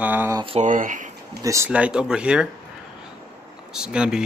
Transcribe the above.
For this light over here, it's gonna be